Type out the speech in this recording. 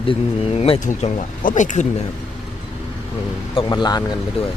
ดึงไม่ถูกจังหวะก็ไม่ขึ้นนะครับ ต้อง balance กันไปด้วย